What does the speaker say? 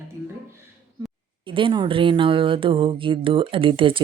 ಇದೇ ನೋಡ್ರಿ ನಾವು ಇವತ್ತು ಹೋಗಿದ್ದು ಆದಿತ್ಯ.